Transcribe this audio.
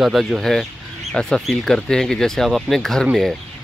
ज़्यादा जो है ऐसा फील करते हैं कि जैसे आप अपने घर में हैं।